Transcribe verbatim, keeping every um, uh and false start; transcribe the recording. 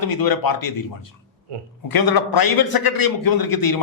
ഇതുവരെ പാർട്ടിയെ തീരുമാനിച്ചിട്ടുള്ളൂ. മുഖ്യമന്ത്രിയുടെ പ്രൈവറ്റ് സെക്രട്ടറിയെ മുഖ്യമന്ത്രിക്ക് തീരുമാനം.